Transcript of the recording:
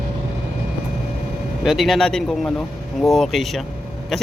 Pero tingnan natin kung ano, kung okay siya. Kasi